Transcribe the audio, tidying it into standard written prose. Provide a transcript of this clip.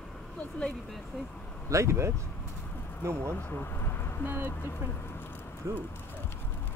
Lots of ladybirds here. Ladybirds? Normal ones? Or? No, they're different. Cool.